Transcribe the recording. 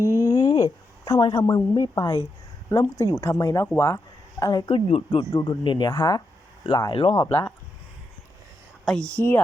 ทำไมมึงไม่ไป แล้วมึงจะอยู่ทำไมนักวะ อะไรก็หยุดหยุดหยุดหยุดเนี่ยฮะ หลายรอบละ ไอ้เหี้ย